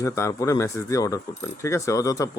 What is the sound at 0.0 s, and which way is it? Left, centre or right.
Speech, centre.